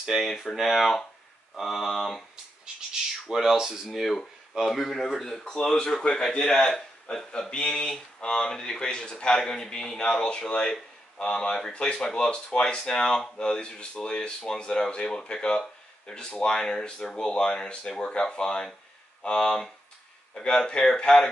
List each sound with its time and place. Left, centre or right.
0.0 s speech: centre
0.5 s speech: centre
2.6 s a sound: centre
3.5 s speech: centre
4.6 s speech: centre